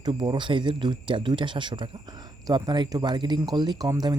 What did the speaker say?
একটু বড় সাইজের দুইটা 700 টাকা। তো আপনারা একটু বার্গেনিং করলেই কম দামে।